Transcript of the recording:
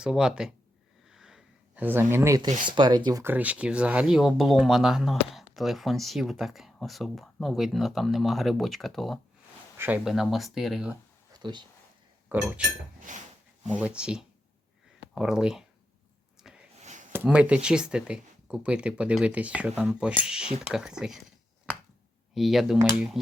Сувати. Замінити спереді в кришки взагалі обломана. Ну, телефон сів так особо. Ну, видно, там нема грибочка того. Шайби намастирили хтось. Коротше, молодці. Орли. Мити, чистити, купити, подивитись, що там по щітках цих. І я думаю,